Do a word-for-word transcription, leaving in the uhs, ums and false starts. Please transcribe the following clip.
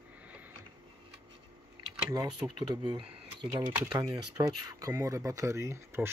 Dla osób, które by zadały pytanie, sprawdź komorę baterii, proszę.